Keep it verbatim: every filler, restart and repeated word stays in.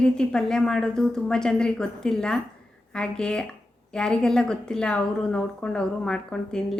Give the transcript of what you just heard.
ಈ ರೀತಿ ಪಲ್ಯ ಮಾಡೋದು ತುಂಬ ಜನರಿಗೆ ಗೊತ್ತಿಲ್ಲ. ಹಾಗೆ ಯಾರಿಗೆಲ್ಲ ಗೊತ್ತಿಲ್ಲ ಅವರು ನೋಡ್ಕೊಂಡು ಅವರು ಮಾಡ್ಕೊಂಡು ತಿನ್ನಲಿ.